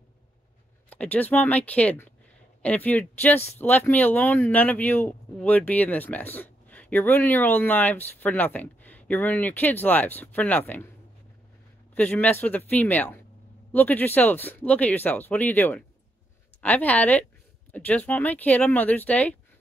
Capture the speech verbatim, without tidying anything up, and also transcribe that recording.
I just want my kid. And if you just left me alone, none of you would be in this mess. You're ruining your own lives for nothing. You're ruining your kids' lives for nothing. Because you mess with a female. Look at yourselves. Look at yourselves. What are you doing? I've had it. I just want my kid on Mother's Day.